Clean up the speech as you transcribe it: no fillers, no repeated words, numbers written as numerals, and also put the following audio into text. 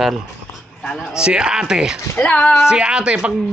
Si ate. Hello! Si ate, pag